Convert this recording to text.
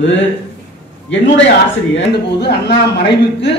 என்னுடைய ஆசிரியர் போது அண்ணா மறைவுக்கு.